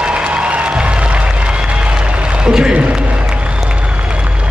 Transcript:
Okay.